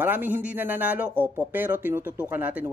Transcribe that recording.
Maraming hindi nananalo, opo, pero tinututukan natin.